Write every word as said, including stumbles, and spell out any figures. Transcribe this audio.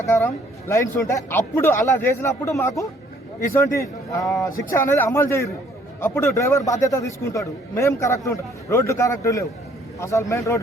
ప్రకారం లైన్స్ ఉంటాయి. అప్పుడు అలా చేసినప్పుడు మాకు ఇటువంటి ఆ, శిక్ష అనేది అమలు చేయరు. అప్పుడు డ్రైవర్ బాధ్యత తీసుకుంటాడు. మేము కరెక్ట్ ఉంటాం. రోడ్లు కరెక్ట్ లేవు అసలు మెయిన్ రోడ్డు.